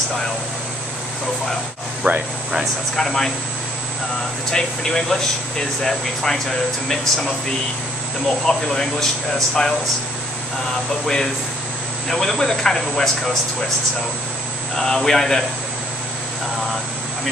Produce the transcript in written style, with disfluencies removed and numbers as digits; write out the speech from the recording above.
Style profile. Right. That's kind of my the take for New English is that we're trying to mix some of the more popular English styles, but with a kind of a West Coast twist. So we either, I mean,